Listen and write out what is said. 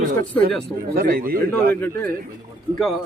ఖచ్చితంగా చేస్తాం. రెండోది ఏంటంటే ఇంకా.